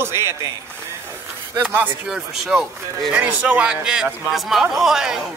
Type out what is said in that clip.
Everything. That's my security for sure. Any show I get, it's my boy.